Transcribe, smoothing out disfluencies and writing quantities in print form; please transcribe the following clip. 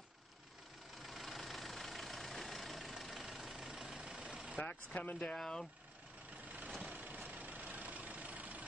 Back's coming down.